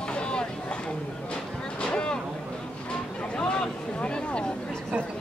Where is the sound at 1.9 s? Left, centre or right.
Left.